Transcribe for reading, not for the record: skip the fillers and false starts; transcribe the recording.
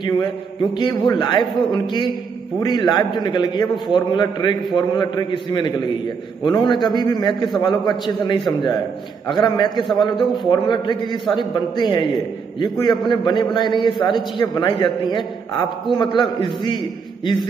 क्यों है? क्योंकि वो लाइफ, उनकी पूरी लाइफ जो निकल गई है वो formula trick, formula trick इसी में निकल गई है। उन्होंने कभी भी मैथ के सवालों को अच्छे से नहीं समझा है। अगर आप मैथ के सवालों देखो, फॉर्मूला ट्रिक ये सारे बनते हैं, ये कोई अपने बने बनाए नहीं, ये सारी चीजें बनाई जाती हैं आपको, मतलब इजी।